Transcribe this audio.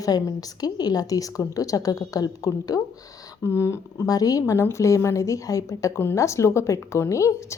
5 మినిట్స్కి ఇలా తీసుకుంటూ చక్కగా కలుపుకుంటూ, మరీ మనం ఫ్లేమ్ అనేది హై పెట్టకుండా స్లోగా పెట్టుకొని.